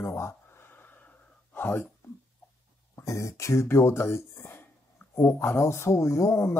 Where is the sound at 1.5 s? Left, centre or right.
Left.